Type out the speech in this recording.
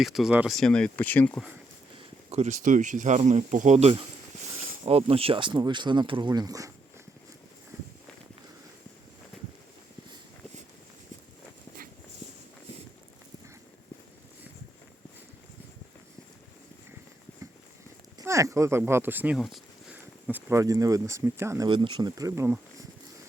Ті, хто зараз є на відпочинку, користуючись гарною погодою, одночасно вийшли на прогулянку. Коли так багато снігу, то насправді не видно сміття, не видно, що не прибрано.